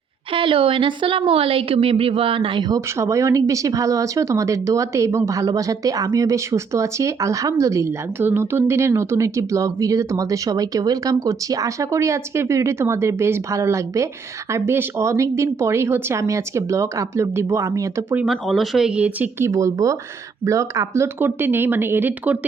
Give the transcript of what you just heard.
Hello and আসসালামু আলাইকুম everyone. I hope সবাই অনেক বেশি ভালো আছো। তোমাদের দোয়াতে এবং ভালোবাসাতে আমিও বেশ সুস্থ আছি, আলহামদুলিল্লাহ। তো নতুন দিনের নতুন একটি ব্লগ ভিডিওতে তোমাদের সবাইকে welcome করছি। আশা করি আজকের ভিডিওটি তোমাদের বেশ ভালো লাগবে। আর বেশ অনেক দিন পরেই হচ্ছে আমি আজকে ব্লগ আপলোড দিব। আমি এত পরিমাণ অলস হয়ে গিয়েছি কি বলবো, ব্লগ আপলোড করতে নেই, মানে এডিট করতে।